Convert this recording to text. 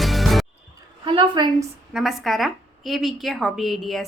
Hello friends, ನಮಸ್ಕಾರ. AVK hobby ideas.